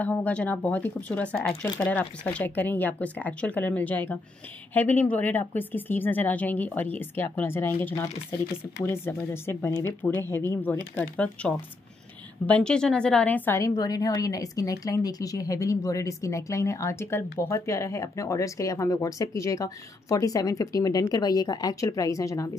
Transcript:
होगा जनाब। बहुत ही खूबसूरत सा एक्चुअल कलर आप इसका चेक करें, ये आपको इसका एक्चुअल कलर मिल जाएगा। हैवीली एम्ब्रॉयडर्ड आपको इसकी स्लीव्स नज़र आ जाएंगी और ये इसके आपको नज़र आएंगे जनाब इस तरीके से पूरे ज़बरदस्त से बने हुए पूरे heavy embroidered cut work chokes bunches जो नज़र आ रहे हैं सारे एम्ब्रॉयडर्ड हैं। और ये इसकी नेक लाइन देख लीजिए, हैवीली एम्ब्रॉयडर्ड इसकी नेक लाइन है। आर्टिकल बहुत प्यारा है। अपने ऑर्डर्स के लिए आप हमें व्हाट्सएप कीजिएगा। 4750 में डन करवाइएगा। एक्चुअल प्राइस है जनाब।